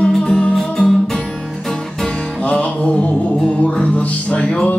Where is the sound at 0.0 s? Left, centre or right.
Centre.